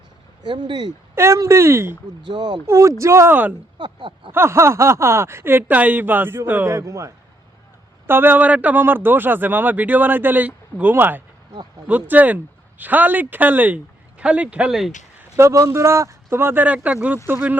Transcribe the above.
MD. MD. উজ্জ্বল। উজ্জ্বল। এটাই বাস্তব। ঘুমায়। তবে আবার একটা মামার দোষ আছে, মামা ভিডিও বানাইতে এলেই ঘুমায়, বুঝছেন? শালিক খেলে, খালি খেলে। তো বন্ধুরা, তোমাদের একটা গুরুত্বপূর্ণ।